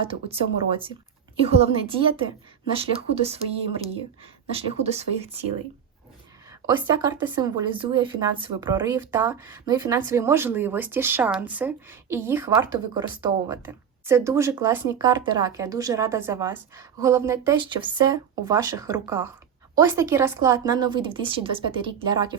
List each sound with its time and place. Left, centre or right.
0.1 s speech: centre
6.8 s speech: centre